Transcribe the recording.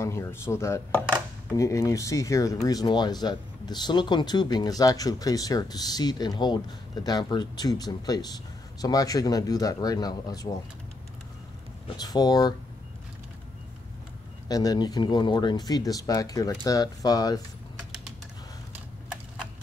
On here so that, and you see here the reason why is that the silicone tubing is actually placed here to seat and hold the damper tubes in place. So I'm actually going to do that right now as well. That's 4, and then you can go in order and feed this back here like that. 5.